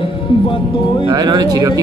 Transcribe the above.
Đấy, nó chỉ được.